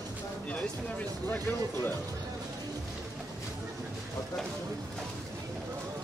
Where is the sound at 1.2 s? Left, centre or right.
Left.